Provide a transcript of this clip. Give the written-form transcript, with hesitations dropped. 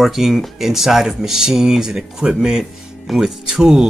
Working inside of machines and equipment and with tools.